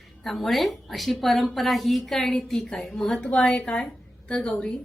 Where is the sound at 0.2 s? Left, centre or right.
Centre.